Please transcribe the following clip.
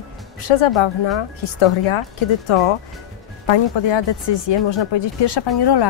Przezabawna historia, kiedy to pani podjęła decyzję, można powiedzieć, pierwsza pani rola.